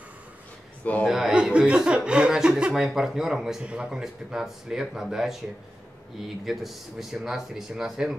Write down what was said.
Слава Да, и то есть мы начали с моим партнером, мы с ним познакомились в 15 лет на даче, и где-то с 18 или 17 лет мы